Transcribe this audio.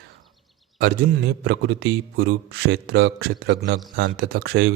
અર્જુનને પ્રકૃતિ, પુરુષ, ક્ષેત્ર, ક્ષેત્રજ્ઞ, જ્ઞાન તથા ક્ષય.